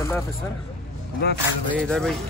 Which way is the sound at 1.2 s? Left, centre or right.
Left.